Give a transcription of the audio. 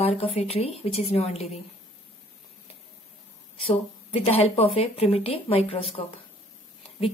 Bark of a tree which is non-living. So with the help of a primitive microscope, we